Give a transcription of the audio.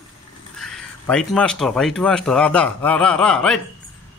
Fight master, fight master. అదా రా రా రైట్.